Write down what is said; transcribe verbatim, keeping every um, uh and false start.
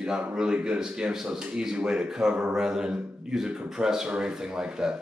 You're not really good at skim, so it's an easy way to cover rather than use a compressor or anything like that.